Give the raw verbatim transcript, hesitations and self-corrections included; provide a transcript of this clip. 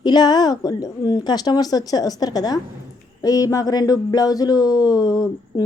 ఇలా కస్టమర్స్ వచ్చ వస్తారు కదా, ఈ మాకు రెండు బ్లౌజులు.